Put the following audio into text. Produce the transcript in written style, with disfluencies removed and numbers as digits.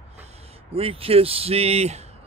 We can see.